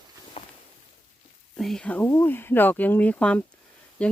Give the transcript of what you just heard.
นี่ค่ะอุ้ยดอกยังมีความ